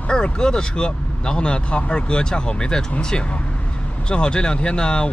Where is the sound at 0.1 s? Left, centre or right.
Centre.